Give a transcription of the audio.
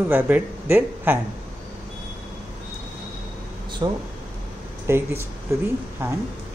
Vibrate their hand. So take this to the hand.